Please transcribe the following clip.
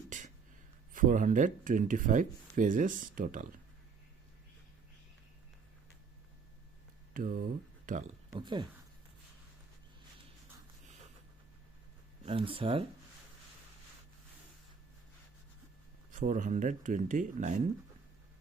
425 pages total. Okay, answer 429.